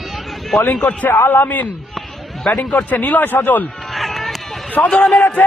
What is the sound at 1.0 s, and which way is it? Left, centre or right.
Speech, left.